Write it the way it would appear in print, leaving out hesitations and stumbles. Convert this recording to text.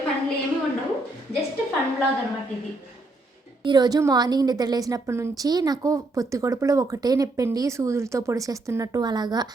పనులు ఏమీ ఉండవు, just fun vlog అనమాట ఇది. ఈరోజు మార్నింగ్ నిద్రలేసినప్పటి నుంచి నాకు పొత్తి కడుపులో ఒకటే నొప్పండి, సూదులతో పొడిచేస్తున్నట్టు అలాగా.